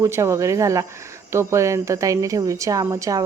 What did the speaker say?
पोछा वगैरे झाला तोपर्यंत ताईंनी ठेवली चहा. मग चहा.